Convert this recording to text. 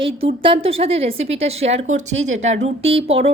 এই দুর্দান্ত স্বাদের রেসিপিটা শেয়ার করছি, যেটা রুটি, পরোটা।